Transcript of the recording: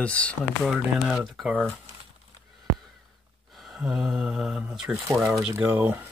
I brought it in out of the car 3 or 4 hours ago.